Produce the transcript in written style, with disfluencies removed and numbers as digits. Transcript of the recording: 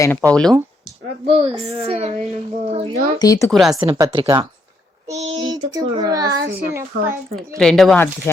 అయిన పౌలు తీతుకు రాసిన పత్రిక 2వ అధ్యాయం.